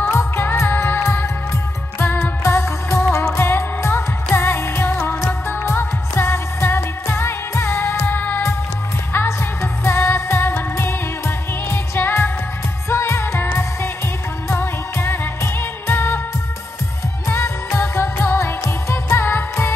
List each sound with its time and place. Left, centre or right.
0.1 s music: left
9.1 s music of asia: left
12.9 s music: left
17.3 s music: left